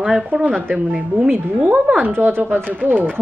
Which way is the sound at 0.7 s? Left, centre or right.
Centre.